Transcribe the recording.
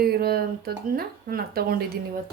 ಇರೋವಂಥದ್ದನ್ನ ನಾನು ತೊಗೊಂಡಿದ್ದೀನಿ ಇವತ್ತು.